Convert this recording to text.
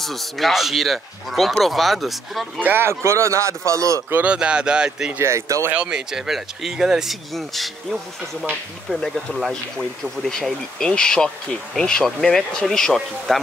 Mentira. Comprovados? Ah, Coronado falou. Coronado, ah, entendi. É, então realmente é verdade. E galera, é o seguinte, eu vou fazer uma hiper mega trollagem com ele que eu vou deixar ele em choque. Em choque. Minha meta é deixar ele em choque, tá?